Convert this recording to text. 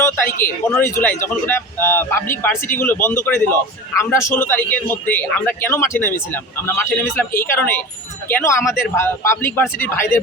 তারিখে 15ই জুলাই যখন কোনো পাবলিক ভার্সিটিগুলো বন্ধ করে দিল, আমরা 16 তারিখের মধ্যে আমরা কেন মাঠে নেমেছিলাম? আমরা মাঠে নেমেছিলাম এই কারণে, কেন আমাদের পাবলিক ভার্সিটির ভাইদের।